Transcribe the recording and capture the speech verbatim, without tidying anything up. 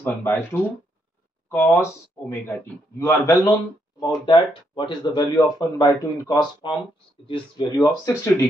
one by two cos omega t. You are well known about that. What is the value of one by two in cos form? It is value of sixty degree.